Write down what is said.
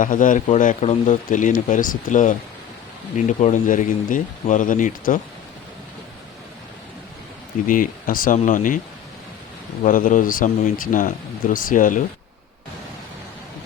రహదారి కూడా ఎక్కడుందో తెలియని పరిస్థితిలో నిండిపోవడం జరిగింది వరద నీటితో. ఇది అస్సాంలోని వరద రోజు సంభవించిన దృశ్యాలు.